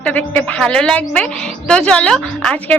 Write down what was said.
দেখতে ভালো লাগবে। তো চলো আজকে।